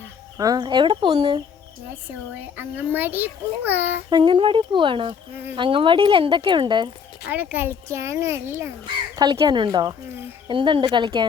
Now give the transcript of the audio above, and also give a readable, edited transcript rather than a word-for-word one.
ആ, എവിടെ പോന്ന്? ഞാൻ അംഗൻവാടി പോവാ. അംഗൻവാടി പോവാണോ? അംഗൻവാടിയിൽ എന്തൊക്കെയുണ്ട്? അവിടെ കളിക്കാനും എല്ലാം. കളിക്കാനുണ്ടോ? എന്തുണ്ട് കളിക്കാൻ?